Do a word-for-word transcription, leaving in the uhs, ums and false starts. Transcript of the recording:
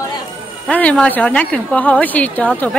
但是嘛，小年肯过好是叫做。